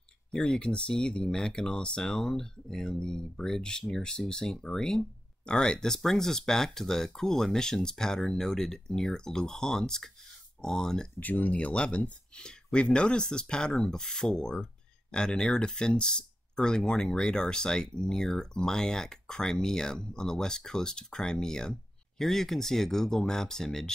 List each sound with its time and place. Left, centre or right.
0.3 s speech: centre
11.1 s speech: left
11.5 s speech: left